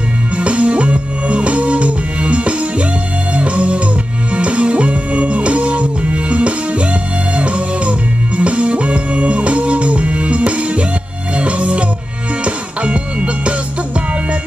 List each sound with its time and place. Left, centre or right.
0.4 s music: right